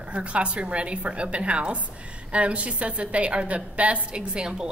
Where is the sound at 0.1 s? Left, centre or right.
Right.